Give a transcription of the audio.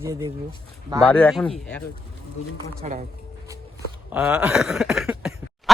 যে দেখবো। বাড়ি এখন দুদিন পর ছাড়া।